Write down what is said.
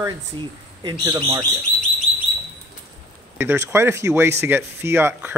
Currency into the market. There's quite a few ways to get fiat